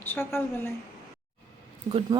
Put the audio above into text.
সকালবেলায়। গুড।